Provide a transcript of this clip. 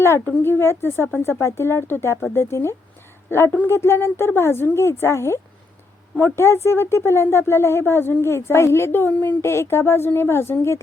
लाटून घेऊयात, जसं आपण चपाती लाटतो त्या पद्धतीने. लाटून घेतल्यानंतर भाजून घ्यायचं आहे. मोठ्या आचेवरती पहिल्यांदा आपल्याला हे भाजून घ्यायचं. पहिले 2 मिनिटे एका बाजूने भाजून घेतलं.